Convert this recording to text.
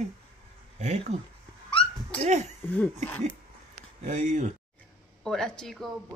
Eco. How are you? Hola chicos.